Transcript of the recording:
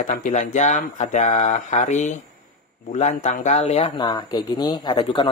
Tampilan jam, ada hari, bulan, tanggal ya. Nah, kayak gini. Ada juga.